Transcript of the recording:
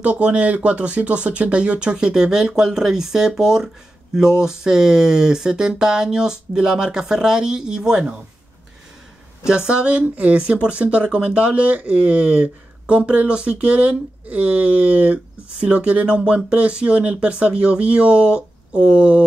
Con el 488 GTB, el cual revisé por los 70 años de la marca Ferrari. Y bueno, ya saben, 100% recomendable. Cómprenlo si quieren, si lo quieren a un buen precio en el Persa Bio Bio o